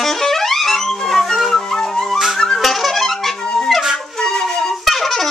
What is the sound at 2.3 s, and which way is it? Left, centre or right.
Music, centre.